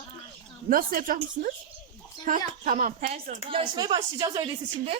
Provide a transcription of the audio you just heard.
Nasıl yapacak mısınız? Ha, tamam. Yarışmaya başlayacağız öyleyse şimdi.